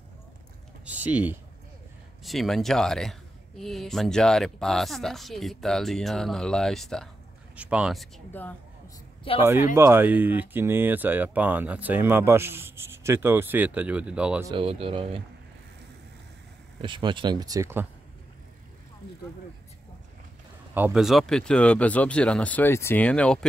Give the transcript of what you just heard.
Si. Si, mangiare. Mangiare pasta, italiano, lifestyle. Španski. Da. Pa i ba i Kineza, Japanaca, ima baš čitavog svijeta ljudi dolaze ovdje u Rovinj. Još moćnog bicikla. Dobro. Ali bez obzira na sve i cijene, opet.